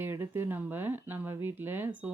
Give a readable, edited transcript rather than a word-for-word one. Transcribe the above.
எடுத்து நம்ம வீட்டில்.